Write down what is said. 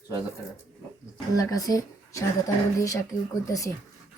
৬,০০০ টাকা। আল্লাহর কাছে শাহাদাত আঙ্গুল দিয়ে সাক্ষী করতেছি।